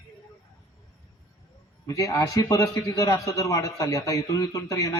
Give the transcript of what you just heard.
म्हणजे अशी परिस्थिती जर असं जर वाढत चालली, आता इथून इथून तर येणार.